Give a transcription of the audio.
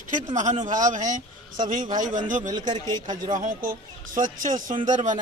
महानुभाव हैं, सभी भाई बंधु मिलकर के खजुराहो को स्वच्छ सुंदर बना।